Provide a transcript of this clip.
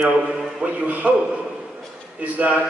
What you hope is that